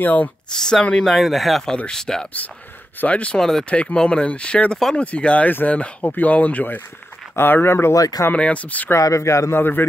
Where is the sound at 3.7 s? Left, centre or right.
Left.